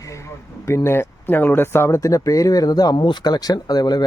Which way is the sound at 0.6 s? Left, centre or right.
Left.